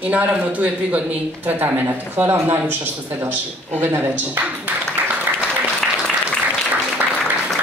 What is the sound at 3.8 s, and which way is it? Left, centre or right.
Speech, right.